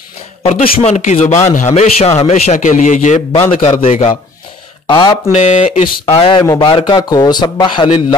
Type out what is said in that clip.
और दुश्मन की ज़ुबान हमेशा हमेशा के लिए ये बंद कर देगा। आपने इस आया मुबारका को सब्बह।